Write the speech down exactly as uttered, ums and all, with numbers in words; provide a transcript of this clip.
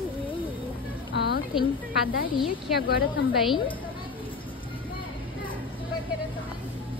Ó, tem padaria aqui agora também.